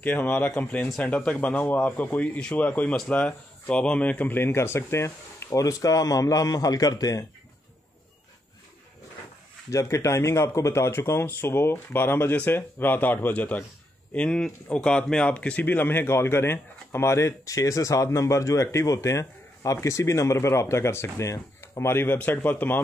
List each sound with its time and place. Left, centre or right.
0.0 s a man's voice: left
9.7 s speech: left